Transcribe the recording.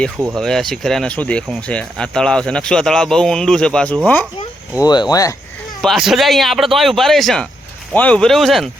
દેખવું હવે આ શિખરાને શું દેખવું છે? આ તળાવ છે નકશું, આ તળાવ બહુ ઊંડું છે પાછું હો. ઓય ઓય, પાછો જાય અહીંયા. આપણે તો અહીં ઊભા રહીશ, ઓય ઊભું રહેવું છે ને.